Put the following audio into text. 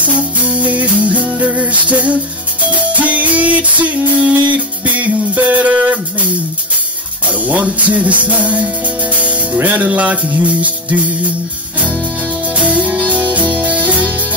Something me to understand. You're teaching me to be a better man. I don't want to take this life granted like I used to do.